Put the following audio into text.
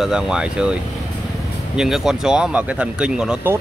Ra ngoài chơi. Nhưng cái con chó mà cái thần kinh của nó tốt.